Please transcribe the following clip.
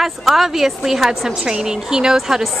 Has obviously had some training. He knows how to